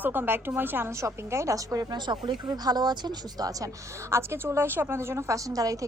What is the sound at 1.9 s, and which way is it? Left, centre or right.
Speech, right.